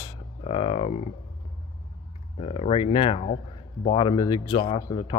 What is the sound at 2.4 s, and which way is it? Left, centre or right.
Speech, centre.